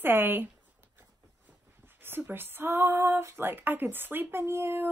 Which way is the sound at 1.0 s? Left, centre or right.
Right.